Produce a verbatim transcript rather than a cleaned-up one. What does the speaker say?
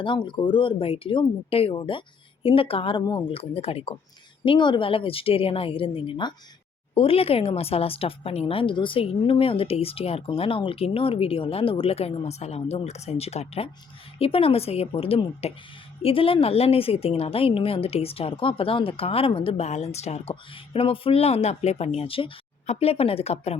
தான் உங்களுக்கு ஒரு ஒரு பைட்லேயும் முட்டையோட இந்த காரமும் உங்களுக்கு வந்து கிடைக்கும். நீங்கள் ஒரு வேளை வெஜிடேரியனாக இருந்தீங்கன்னா உருளைக்கிழங்கு மசாலா ஸ்டஃப் பண்ணிங்கன்னா இந்த தோசை இன்னுமே வந்து டேஸ்டியாக இருக்குங்க. நான் உங்களுக்கு இன்னொரு வீடியோவில் அந்த உருளைக்கிழங்கு மசாலா வந்து உங்களுக்கு செஞ்சு காட்டுறேன். இப்போ நம்ம செய்ய போகிறது முட்டை. இதில் நல்லெண்ணெய் சேர்த்திங்கன்னா தான் இன்னுமே வந்து டேஸ்ட்டாக இருக்கும். அப்போ தான் அந்த காரம் வந்து பேலன்ஸ்டாக இருக்கும். இப்போ நம்ம ஃபுல்லாக வந்து அப்ளை பண்ணியாச்சு. அப்ளை பண்ணதுக்கப்புறம்.